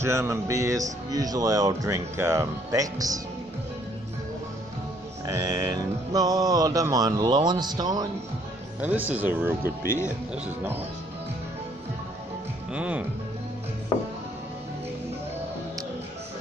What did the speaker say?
German beers, usually I'll drink Beck's, and oh, I don't mind Lowenstein. And this is a real good beer. This is nice.